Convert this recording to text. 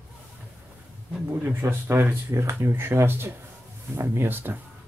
Будем сейчас ставить верхнюю часть на место.